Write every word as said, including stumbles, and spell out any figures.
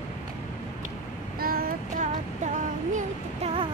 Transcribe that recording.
Ta ta ta ta.